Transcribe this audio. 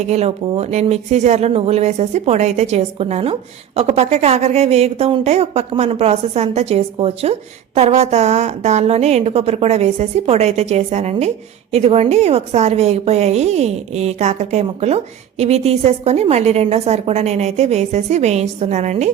వేగేలోపు నేను మిక్సీ జార్లో నువ్వులు వేసేసి పొడి అయితే చేసుకున్నాను. ఒక పక్క కాకరకాయ వేగుతూ ఉంటాయి, ఒక పక్క మనం ప్రాసెస్ అంతా చేసుకోవచ్చు. తర్వాత దానిలోనే ఎండు కొబ్బరి కూడా వేసేసి పొడి అయితే చేశానండి. ఇదిగోండి ఒకసారి వేగిపోయాయి ఈ కాకరకాయ ముక్కలు. ఇవి తీసేసుకొని మళ్ళీ రెండోసారి కూడా నేనైతే వేసేసి వేయిస్తున్నానండి.